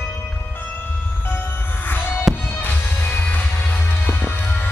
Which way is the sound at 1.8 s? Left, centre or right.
Left.